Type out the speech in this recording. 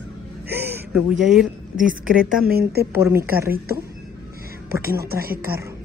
Me voy a ir discretamente por mi carrito porque no traje carro.